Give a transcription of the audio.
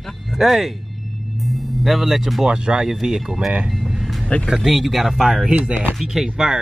Hey, never let your boss drive your vehicle, man. Because then you got to fire his ass. He can't fire.